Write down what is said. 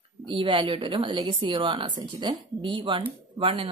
ഈ വാല്യൂ ആയിട്ട് വരും. അതിലേക്ക് 0 ആണ് അസൈൻ ചെയ്തത്. B1 1 എന്ന്.